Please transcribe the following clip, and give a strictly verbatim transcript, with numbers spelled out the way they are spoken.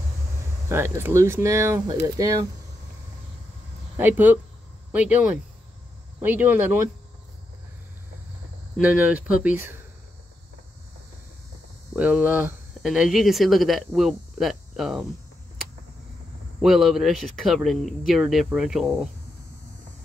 Alright, that's loose now. Lay that down. Hey, Poop. What you doing? What you doing, little one? No nose puppies. Well, uh, and as you can see, look at that wheel, that, um, wheel over there. It's just covered in gear differential oil.